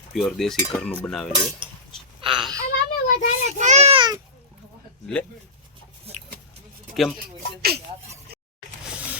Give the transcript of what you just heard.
Pure દેશી ઘરનું બનાવેલું. લે, કેમ?